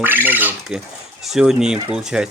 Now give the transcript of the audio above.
Молодки. Сьогодні їм, виходить,